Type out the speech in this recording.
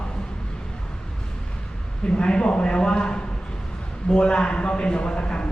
เห็นไหมบอกแล้วว่า โบราณก็เป็นนวัตกรรม